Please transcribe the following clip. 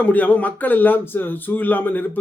முடியாமல் மக்கள் எல்லாம் சூ இல்லாமல் நெருப்பு.